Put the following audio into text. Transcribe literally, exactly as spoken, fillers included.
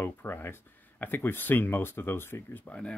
Low price. I think we've seen most of those figures by now.